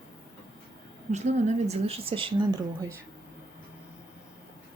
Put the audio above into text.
Можливо, навіть залишиться ще на другий.